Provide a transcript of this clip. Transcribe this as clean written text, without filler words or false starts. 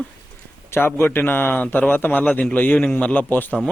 Chop కొట్టిన తర్వాత మళ్ళీ దీంట్లో ఈవినింగ్ మళ్ళీ పోస్తాము.